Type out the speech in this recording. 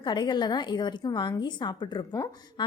கடைகளில் தான் இது வரைக்கும் வாங்கி சாப்பிட்ருப்போம்.